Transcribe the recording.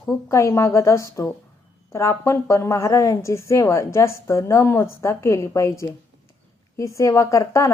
खूप काही मागत असतो. तर आपण पण महाराजांची सेवा जास्त न मोजता केली पाहिजे. ही सेवा करताना.